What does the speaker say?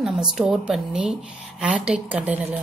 நம்ம ஸ்டோர் பண்ணி ஏர்டைட் கண்டெய்னரில்.